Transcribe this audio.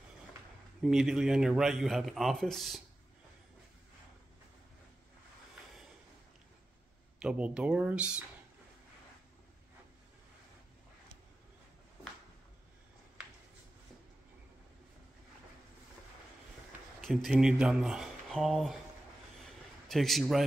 Immediately on your right, you have an office. Double doors. Continue down the hall. Takes you right